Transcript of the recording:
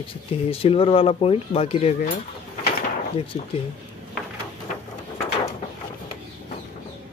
देख सकते हैं सिल्वर वाला पॉइंट बाकी रह गया, देख सकते हैं।